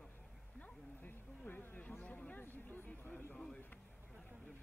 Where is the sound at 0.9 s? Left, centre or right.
Left.